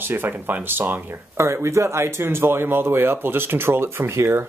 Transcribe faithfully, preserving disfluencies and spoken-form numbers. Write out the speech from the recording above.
See if I can find a song here. All right, we've got iTunes volume all the way up. We'll just control it from here.